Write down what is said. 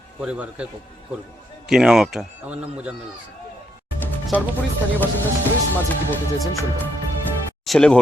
পরিবারকে করব। কি নাম আপনার? আমার নাম মোজাম্মেল হোসেন। সর্বোপরি স্থানীয় বাসিন্দা সুরেশ মাঝি কি বলতে চেয়েছেন শুনবো। ছেলে।